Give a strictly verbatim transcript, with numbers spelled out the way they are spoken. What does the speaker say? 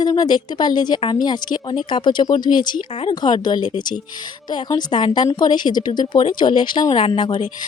তোমরা দেখতে পারলে যে আমি আজকে অনেক কাপড় চোপড় ধুয়েছি আর ঘর দোর লেপেছি। তো এখন স্নান টান করে সিঁদুর টিঁদুর পরে চলে আসলাম রান্নাঘরে।